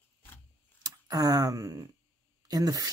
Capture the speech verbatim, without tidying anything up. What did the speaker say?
um, in the